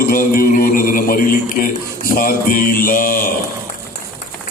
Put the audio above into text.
ಗಾಂಧಿಯವರು ಅನ್ನೋದನ್ನು ಮರೀಲಿಕ್ಕೆ ಸಾಧ್ಯ ಇಲ್ಲ.